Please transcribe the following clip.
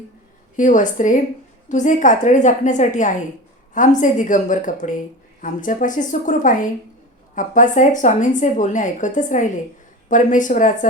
ही वस्त्रे तुझे कातडे झाकण्यासाठी आहे. आमचे दिगंबर कपडे आमच्यापाशी सुखरूप आहे. आप्पासाहेब स्वामींचे बोलणे ऐकतच राहिले. परमेश्वराचा.